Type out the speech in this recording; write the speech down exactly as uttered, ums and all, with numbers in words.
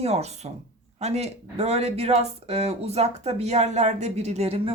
Hani böyle biraz e, uzakta bir yerlerde birileri mi?